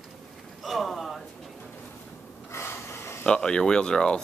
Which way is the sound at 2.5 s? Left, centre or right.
Left.